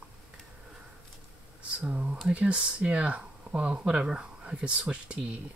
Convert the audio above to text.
So I guess, yeah, well, whatever. I could switch the